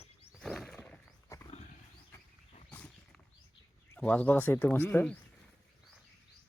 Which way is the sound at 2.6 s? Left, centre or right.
Centre.